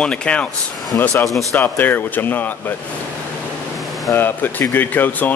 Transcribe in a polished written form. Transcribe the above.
One that counts, unless I was going to stop there, which I'm not, but put two good coats on.